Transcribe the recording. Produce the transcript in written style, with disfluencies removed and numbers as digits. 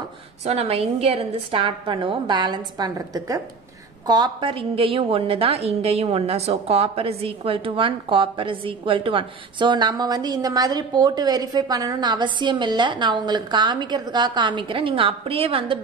So நம்ம இங்கேருந்து start பண்ணுவோம் பேலன்ஸ் பண்ணுறதுக்கு. காப்பர் இங்கேயும் ஒன்று தான், இங்கேயும் ஒன்று தான். So copper is equal to 1, copper is equal to 1. So நம்ம வந்து இந்த மாதிரி போட்டு வெரிஃபை பண்ணணும்னு அவசியம் இல்லை. நான் உங்களுக்கு காமிக்கிறதுக்காக காமிக்கிறேன். நீங்கள் அப்படியே வந்து.